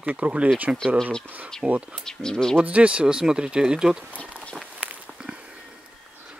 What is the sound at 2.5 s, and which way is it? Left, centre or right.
Speech, right.